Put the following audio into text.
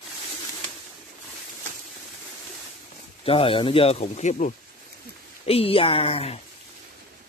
Trời ơi, nó dơ khủng khiếp luôn. Ý da.